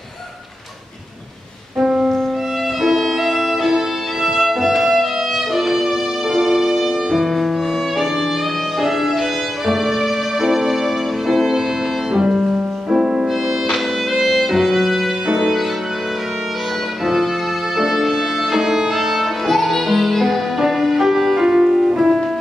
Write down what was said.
(no speech)